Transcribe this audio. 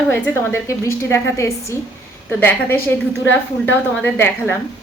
হয়েছে, তোমাদেরকে বৃষ্টি দেখাতে এসেছি, তো দেখাতে সেই ধুতুরা ফুলটাও তোমাদের দেখালাম।